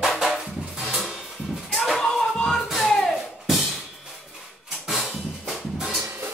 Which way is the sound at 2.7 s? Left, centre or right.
Centre.